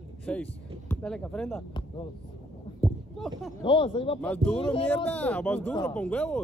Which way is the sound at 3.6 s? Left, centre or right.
Centre.